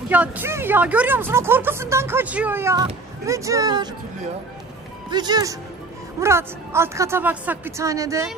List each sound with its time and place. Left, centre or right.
0.1 s speech: centre
5.1 s speech: centre